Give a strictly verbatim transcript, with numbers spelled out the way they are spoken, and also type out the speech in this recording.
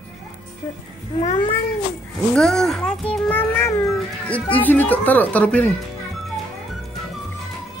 Mama. Enggak. Lagi mama. Di sini taruh taruh piring.